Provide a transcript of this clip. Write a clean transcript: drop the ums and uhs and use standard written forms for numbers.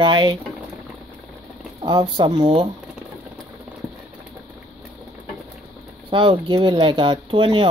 Dry up some more. So I will give it like a 20.